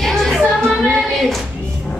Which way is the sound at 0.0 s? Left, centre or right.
Centre.